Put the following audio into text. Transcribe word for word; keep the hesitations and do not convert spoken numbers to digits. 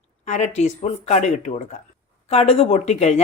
അര ടീസ്പൂൺ കടുക് ഇട്ട് കൊടുക്കാം. കടുക് പൊട്ടിക്കഴിഞ്ഞാൽ.